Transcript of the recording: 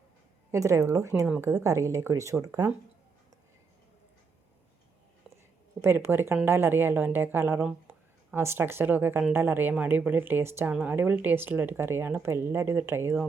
ഇത്രയേ ഉള്ളൂ. ഇനി നമുക്കിത് കറിയിലേക്ക് ഒഴിച്ചു കൊടുക്കാം. പരിപ്പ് കറി കണ്ടാലറിയാമല്ലോ, അതിന്റെ കളറും ആ സ്ട്രക്ചറും ഒക്കെ കണ്ടാലറിയാം അടിപൊളി ടേസ്റ്റാണ്. അടിപൊളി ടേസ്റ്റുള്ളൊരു കറിയാണ്. അപ്പോൾ എല്ലാവരും ഇത് ട്രൈ ചെയ്ത്.